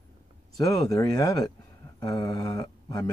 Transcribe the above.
So there you have it. My